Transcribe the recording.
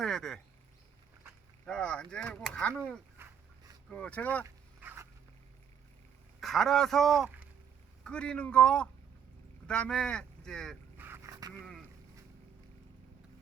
해야 돼. 자, 이제 이거 가는 제가 갈아서 끓이는 거, 그 다음에 이제.